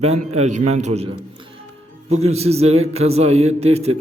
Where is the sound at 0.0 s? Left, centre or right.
Right.